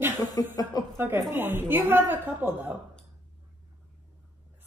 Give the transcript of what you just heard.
Okay. You have a couple though.